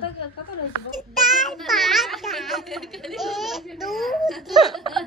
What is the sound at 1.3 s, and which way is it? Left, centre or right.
A child's voice, centre.